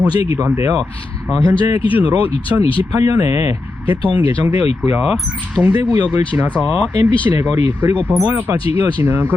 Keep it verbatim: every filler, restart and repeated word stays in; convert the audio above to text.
호재이기도 한데요. 어, 현재 기준으로 이천이십팔 년에 개통 예정되어 있고요. 동대구역을 지나서 엠비씨 네거리 그리고 범어역까지 이어지는.